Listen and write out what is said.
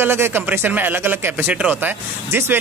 अलग कंप्रेसर में अलग अलग कैपेसिटर होता है। जिस।